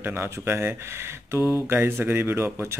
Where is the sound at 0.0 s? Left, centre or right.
Right.